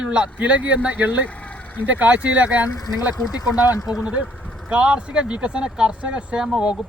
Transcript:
ഉള്ള തിലക് എന്ന എള്ള് ഇതിന്റെ കാഴ്ചയിലേക്കാണ് നിങ്ങളെ കൂട്ടിക്കൊണ്ടാകാൻ പോകുന്നത്. കാർഷിക വികസന കർഷക ക്ഷേമ വകുപ്പ്.